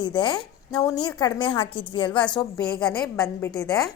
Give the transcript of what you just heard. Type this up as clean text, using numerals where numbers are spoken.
ಇದೆ. ನಾವು ನೀರು ಕಡಿಮೆ ಹಾಕಿದ್ವಿ ಅಲ್ವಾ, ಸೊ ಬೇಗನೆ ಬಂದ್ಬಿಟ್ಟಿದೆ.